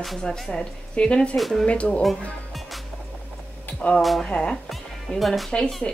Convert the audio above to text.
As I've said, so you're going to take the middle of our hair, you're going to place it